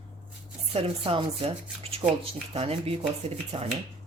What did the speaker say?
Sarımsağımızı, küçük olduğu için iki tane, büyük olsaydı bir tane.